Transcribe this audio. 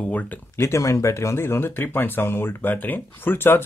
Volt. Lithium ion battery வந்து இது வந்து 3.7 volt battery. Full charge.